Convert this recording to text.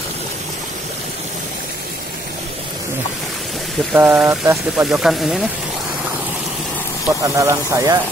Kita tes di pojokan ini nih, spot andalan saya.